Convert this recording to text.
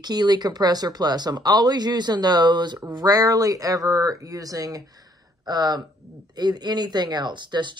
Keeley Compressor Plus. I'm always using those, rarely ever using anything else. That's